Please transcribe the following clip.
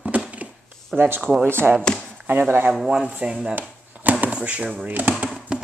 But that's cool. At least I know that I have one thing that I can for sure read.